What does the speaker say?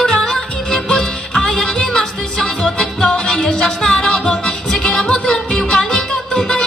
Górala i mnie puść, a jak nie masz 1000 złotych, to wyjeżdżasz na robot. Siekiera, motyla, piłka, linka tutaj.